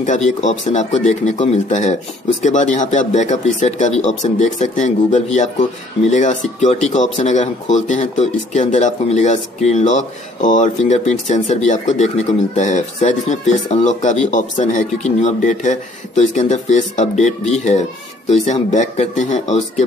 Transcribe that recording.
का भी एक ऑप्शन आपको देखने को मिलता है। उसके बाद यहाँ पे आप बैकअप रीसेट का भी ऑप्शन देख सकते हैं, गूगल भी आपको मिलेगा। सिक्योरिटी का ऑप्शन अगर हम खोलते हैं तो इसके अंदर आपको मिलेगा स्क्रीन लॉक और फिंगरप्रिंट सेंसर भी आपको देखने को मिलता है। शायद इसमें फेस अनलॉक का भी ऑप्शन है क्योंकि न्यू अपडेट है तो इसके अंदर फेस अपडेट भी है। तो इसे हम बैक करते हैं और उसके